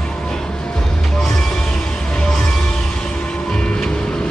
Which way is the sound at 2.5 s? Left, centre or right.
Centre.